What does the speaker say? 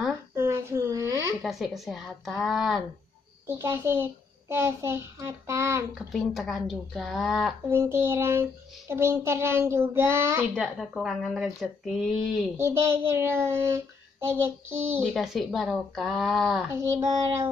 Mama semua. Dikasih kesehatan. Dikasih kesehatan. Kepintaran juga. Kepintaran juga. Tidak kekurangan rezeki. Tidak kekurangan rezeki. Dikasih barokah. Kasih barokah.